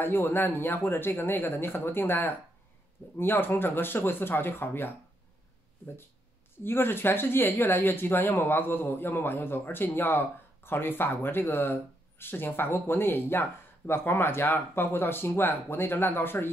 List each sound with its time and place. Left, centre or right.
0.0 s speech: left
6.6 s speech: left